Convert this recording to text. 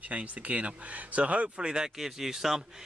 Change the gearknob. So hopefully that gives you some